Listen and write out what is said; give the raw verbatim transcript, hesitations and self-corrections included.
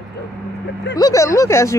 Look at look at you.